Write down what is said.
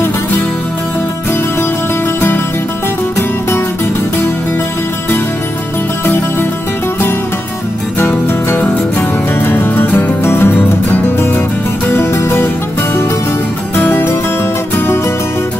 (no speech)